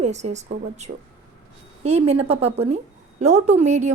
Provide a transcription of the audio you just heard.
వేసేసుకోవచ్చు. ఈ మినపప్పుని లో టు మీడియం.